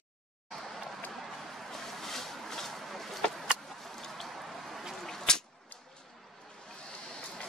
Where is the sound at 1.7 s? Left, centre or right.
Centre.